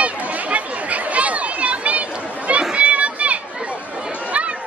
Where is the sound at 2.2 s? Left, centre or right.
Right.